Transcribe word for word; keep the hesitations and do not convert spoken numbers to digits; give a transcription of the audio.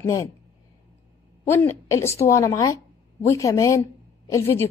عدنان، وإن الأسطوانة معاه وكمان الفيديو.